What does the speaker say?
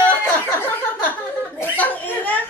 Putang ina!